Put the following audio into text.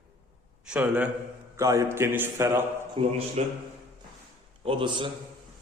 Şöyle gayet geniş, ferah, kullanışlı odası.